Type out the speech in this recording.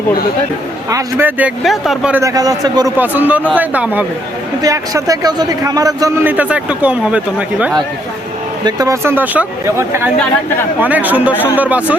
পড়বে, তাই? আসবে, দেখবে, তারপরে দেখা যাচ্ছে গরু পছন্দ অনুযায়ী দাম হবে। কিন্তু একসাথে কেউ যদি খামারের জন্য নিতে চায় একটু কম হবে তো নাকি ভাই? দেখতে পাচ্ছেন দর্শক, অনেক সুন্দর সুন্দর বাছুর।